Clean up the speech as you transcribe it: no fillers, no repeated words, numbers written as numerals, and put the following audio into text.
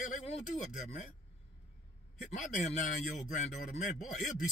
Hell they want to do up there, man. Hit my damn 9-year-old granddaughter, man. Boy, it'll be